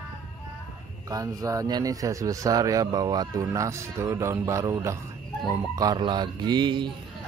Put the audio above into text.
Kanzanya nih saya besar ya, bawa tunas tuh daun baru udah mau mekar lagi.